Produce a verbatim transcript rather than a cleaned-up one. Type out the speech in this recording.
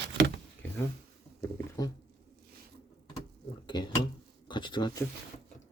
이렇게 해서 여기도 이렇게 해서 같이 들어갔죠?